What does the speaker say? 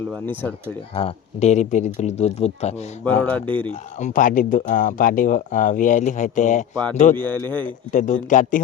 નિસળ ફેડ્યા. હા, ડેરી પેરી પેલું દૂધ બૂધ. બરોડા ડેરી. પાડી પાડી વિયાયેલી હોય તે દૂધ વિયાયેલી હોય. તે દૂધ કાઢતી.